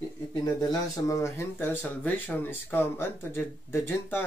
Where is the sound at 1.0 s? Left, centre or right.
Centre.